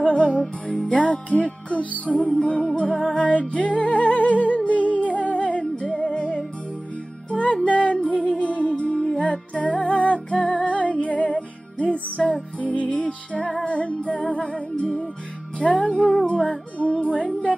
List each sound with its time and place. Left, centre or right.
0.0 s music: left
12.2 s music: centre
12.7 s music: left
15.8 s music: left
16.3 s music: left